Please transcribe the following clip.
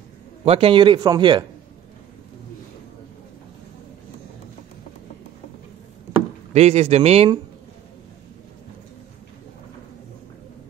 What can you read from here? This is the mean.